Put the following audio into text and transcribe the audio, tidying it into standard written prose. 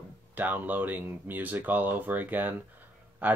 downloading music all over again. I